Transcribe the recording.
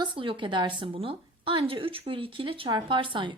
Nasıl yok edersin bunu? Anca 3 bölü 2 ile çarparsan.